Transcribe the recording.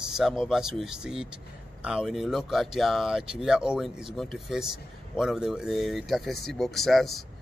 Some of us will see it. When you look at Kibira Owen is going to face one of the toughest boxers.